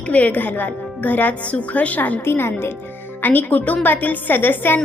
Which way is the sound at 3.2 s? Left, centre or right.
Left.